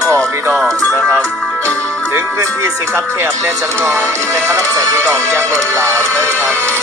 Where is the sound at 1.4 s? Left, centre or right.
Left.